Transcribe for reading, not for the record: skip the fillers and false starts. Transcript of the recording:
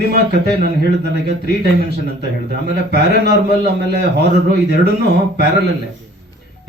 Cinema ಕತೆ ನಾನು ಹೇಳಿದ್ನಲ್ಲ, ಈಗ ತ್ರೀ ಡೈಮೆನ್ಷನ್ ಅಂತ ಹೇಳಿದೆ. ಆಮೇಲೆ ಪ್ಯಾರಾನಾರ್ಮಲ್, ಆಮೇಲೆ ಹಾರರ್, ಇದೆರಡನ್ನೂ ಪ್ಯಾರಲಲ್ಲೇ.